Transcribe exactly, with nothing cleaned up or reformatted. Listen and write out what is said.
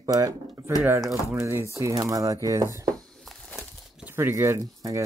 But I figured I'd open one of these, see how my luck is. It's pretty good, I guess.